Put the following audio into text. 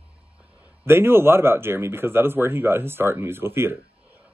They knew a lot about Jeremy because that is where he got his start in musical theater.